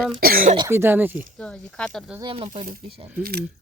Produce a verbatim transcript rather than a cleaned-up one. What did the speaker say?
પીધા નથી. તો હજી ખાતર તો એમને પડ્યું પીસાય. હમ.